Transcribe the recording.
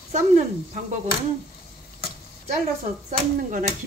삶는 방법은 잘라서 삶는 거나.